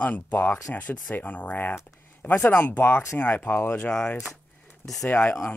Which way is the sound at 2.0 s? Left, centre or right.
Left.